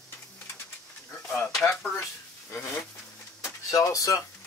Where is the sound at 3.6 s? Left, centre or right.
Left.